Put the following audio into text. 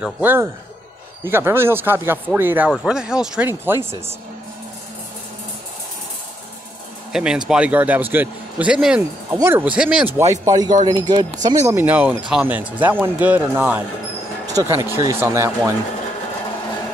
Where? You got Beverly Hills Cop, you got 48 Hours. Where the hell is Trading Places? Hitman's Bodyguard, that was good. Was Hitman, I wonder, was Hitman's Wife Bodyguard any good? Somebody let me know in the comments. Was that one good or not? I'm still kind of curious on that one.